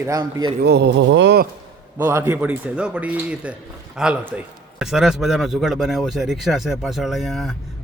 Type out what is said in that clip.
રામ પિયરી. ઓહો હો હો, બહુ આઘી પડી છે, જો પડી છે. હાલો તઈ સરસ મજાનો જુગાડ બનાવ્યો છે. રિક્ષા છે પાછળ અહીંયા.